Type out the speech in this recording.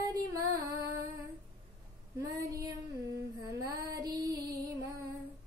माँ, मरियम हमारी माँ।